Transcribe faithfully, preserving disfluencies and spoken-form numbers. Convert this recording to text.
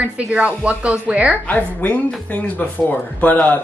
And figure out what goes where. I've winged things before, but uh,